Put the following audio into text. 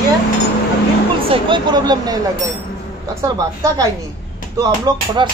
बिल्कुल सही, कोई प्रॉब्लम नहीं लग रहा है। तो अक्सर भागता का नहीं, तो हम लोग थोड़ा।